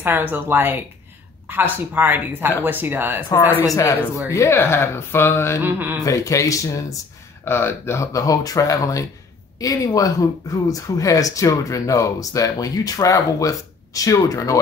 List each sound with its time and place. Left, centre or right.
0.0 s speech: right
3.6 s speech: left
4.3 s speech: left
5.6 s speech: right
6.0 s speech: left
7.4 s speech: left